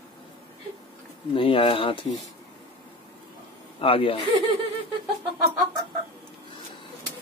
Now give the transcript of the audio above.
नहीं आया हाथ में, आ गया।